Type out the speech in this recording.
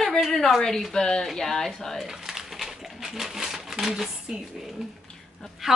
I read it already, but yeah, I saw it. Okay. You deceiving. How